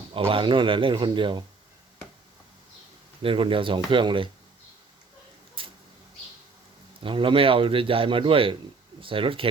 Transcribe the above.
เอาวางโน่นแหละเล่นคนเดียว เล่นคนเดียวสองเครื่องเลย เอาแล้วไม่เอายายมาด้วย ใส่รถเข็น